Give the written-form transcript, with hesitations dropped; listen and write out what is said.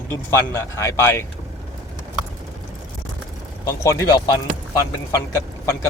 ดุลฟันอ่ะหายไป บางคนที่แบบฟันเป็นฟันกระ